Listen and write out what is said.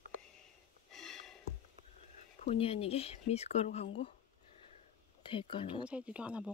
본의 아니게 미숫가루 광고 될까나? 소세지도 하나.